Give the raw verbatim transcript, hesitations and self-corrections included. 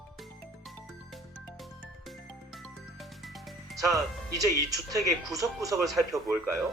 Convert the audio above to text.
자, 이제 이 주택의 구석구석을 살펴볼까요?